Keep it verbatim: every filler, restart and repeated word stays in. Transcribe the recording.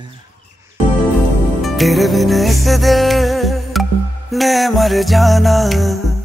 तेरे बिन इस दिल ने मर जाना।